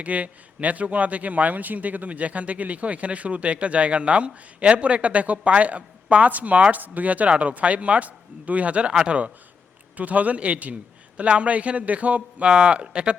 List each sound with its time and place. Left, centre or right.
0.0 s a man's voice: right